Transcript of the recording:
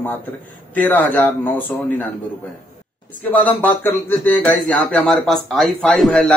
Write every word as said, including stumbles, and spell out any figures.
मात्र तेरह हजार नौ सौ निन्यानवे रुपए। इसके बाद हम बात कर लेते हैं गाइज, यहाँ पे हमारे पास आई फाइव है।